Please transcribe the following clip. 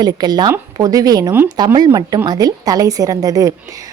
பொதுவேனும் தமிழ் மட்டும் அதில் தலை சிறந்தது.